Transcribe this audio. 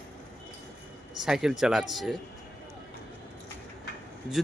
Cycle চালাচ্ছে।